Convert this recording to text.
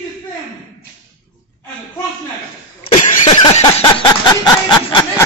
His family as a crumb snatcher. He made the